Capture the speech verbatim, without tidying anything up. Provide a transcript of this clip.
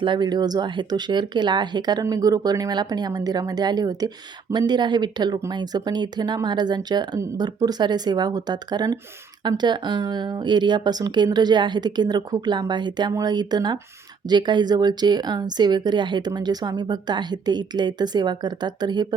Video जो आहे तो शेअर केला आहे, कारण मी गुरुपौर्णिमेला पण या मंदिरामध्ये आले होते. मंदिर आहे विठ्ठल रुक्माईचं, पण इथे ना महाराजांच्या भरपूर साऱ्या सेवा होतात, कारण आमच्या एरियापासून केंद्र जे आहे ते केंद्र खूप लांब आहे. त्यामुळं इथं ना जे काही जवळचे सेवेकरी आहेत, म्हणजे स्वामी भक्त आहेत, ते इथल्या इथं सेवा करतात. तर हे पण.